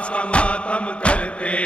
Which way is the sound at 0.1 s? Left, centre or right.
Left.